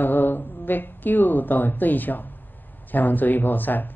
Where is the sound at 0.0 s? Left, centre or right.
Left.